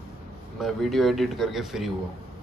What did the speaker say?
मैं video edit करके free हुआ।